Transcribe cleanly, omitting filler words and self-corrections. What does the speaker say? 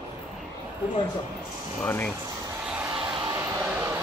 Good morning, sir. Morning.